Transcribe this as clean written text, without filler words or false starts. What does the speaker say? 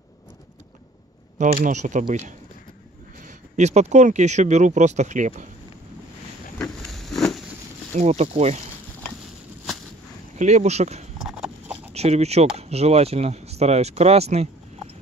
Должно что-то быть. Из подкормки еще беру просто хлеб. Вот такой хлебушек. Червячок желательно стараюсь красный.